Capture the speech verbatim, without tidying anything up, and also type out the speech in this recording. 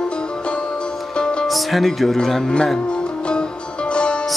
Səni görürəm mən.